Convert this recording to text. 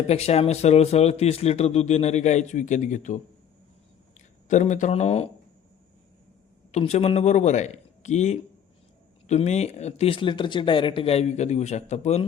त्यापेक्षा आम्ही सरळ सरळ 30 लिटर दूध देणारी गायच विकत घेतो. तर मित्रांनो, तुमचे म्हणणं बरोबर आहे की तुम्ही 30 लिटरची डायरेक्ट गाय विकत घेऊ शकता, पण.